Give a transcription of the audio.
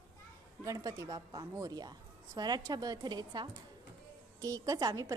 गणपती बाप्पा मोरया. स्वराजच्या बर्थडेचा केकच आम्ही.